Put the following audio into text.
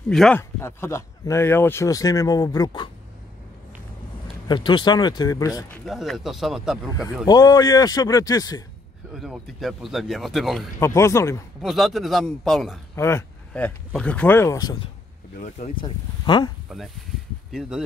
Ja? A, pa da. Ne, ja hoću da snimim ovu bruku. Jel tu stanujete vi blizu? Da, to samo ta bruka bila. O, Ješo bre, ti si. Ne mogu ti tebe poznam, jebote Bog. Pa poznali me. Poznate, ne znam Pauna. E. Pa kako je ovo sad? Bilo je klanica. A? Pa ne. Ti dođeš.